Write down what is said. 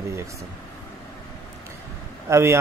Reaction. अब यहाँ।